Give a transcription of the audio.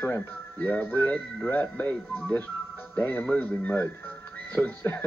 Shrimp. Yeah, we had the right bait, just ain't moving much. So.